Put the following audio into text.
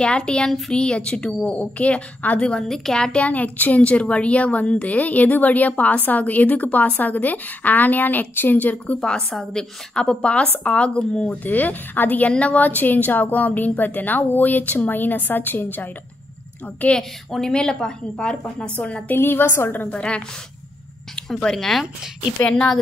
Cation free H2O, okay. அது வந்து cation exchanger வழியாக வந்து எது வழியாக பாஸ் ஆகுது, எதுக்கு பாஸ் ஆகுது? ஆனியான் எக்ஸ்சேஞ்சருக்கு பாஸ் ஆகுது. அப்போ பாஸ் ஆகும்போது அது என்னவா சேஞ்ச் ஆகும் அப்படின்னு பார்த்தீங்கன்னா OH மைனஸாக சேஞ்ச் ஆகிடும். ஓகே, ஒன்றுமே இல்லைப்பா, இங்கே பாருப்பா, நான் தெளிவாக சொல்கிறேன் பாருங்க. இப்போ என்ன ஆகுது?